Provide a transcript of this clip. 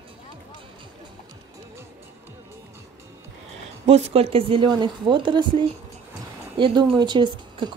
Вот сколько зеленых водорослей. Я думаю, через